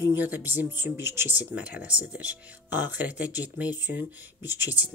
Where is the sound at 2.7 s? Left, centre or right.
Right.